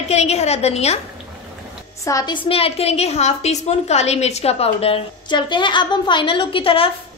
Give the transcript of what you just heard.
Add करेंगे हरा धनिया, साथ इसमें ऐड करेंगे हाफ टी स्पून काली मिर्च का पाउडर। चलते हैं अब हम फाइनल लुक की तरफ।